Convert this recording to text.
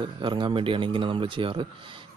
ഇറങ്ങാൻ വേണ്ടിയാണ് ഇങ്ങനെ നമ്മൾ ചെയ്യാറ്.